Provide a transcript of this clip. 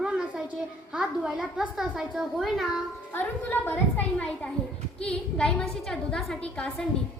नसायचे, हात धुवायला तस्त असायचं, होय ना? अरुण, तुला बरंच काही माहीत आहे की गाई म्हशीच्या दुधासाठी कासंडी.